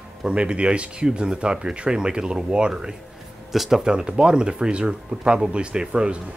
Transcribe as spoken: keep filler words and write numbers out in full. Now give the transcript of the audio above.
Or maybe the ice cubes in the top of your tray might get a little watery. The stuff down at the bottom of the freezer would probably stay frozen.